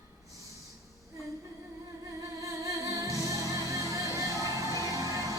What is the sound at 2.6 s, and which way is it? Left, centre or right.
Music, right.